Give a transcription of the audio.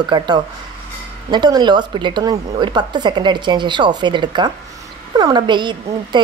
കേട്ടോ. എന്നിട്ടൊന്ന് ലോ സ്പീഡിലിട്ടൊന്ന് ഒരു 10 സെക്കൻഡ് അടിച്ചതിന് ശേഷം ഓഫ് ചെയ്തെടുക്കാം. അപ്പോൾ നമ്മുടെ